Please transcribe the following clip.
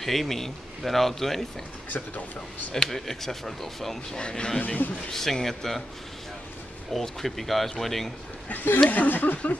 Pay me, then I'll do anything. Except adult films. Except for adult films or any singing at the old creepy guy's wedding.